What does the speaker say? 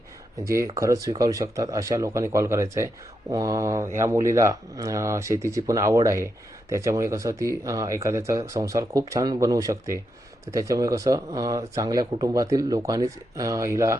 जे खरंच स्वीकारू शकतात अशा लोकांनी कॉल करायचा आहे. ह्या मुलीला शेतीची पण आवड आहे, त्याच्यामुळे कसं ती एखाद्याचा संसार खूप छान बनवू शकते. तर त्याच्यामुळे कसं चांगल्या कुटुंबातील लोकांनीच हिला.